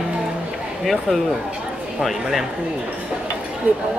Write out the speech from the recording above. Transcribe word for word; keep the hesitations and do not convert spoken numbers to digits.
นี่ก็คือหอยแมลงภู่ หรือเพราะ